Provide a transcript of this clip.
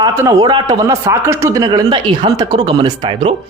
ಆತನ ಓಡಾಟವನ್ನ ಸಾಕಷ್ಟು ದಿನಗಳಿಂದ ಈ ಹಂತಕರು ಗಮನಿಸ್ತಾ ಇದ್ರು.